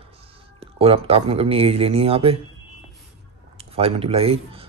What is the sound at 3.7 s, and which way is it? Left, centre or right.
Speech, centre.